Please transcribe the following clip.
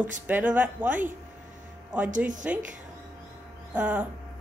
Looks better that way, I do think.